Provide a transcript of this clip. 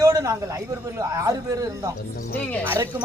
நாங்கள் 5 பேர் 6 பேர் இருந்தோம். நீங்க அரைக்கு.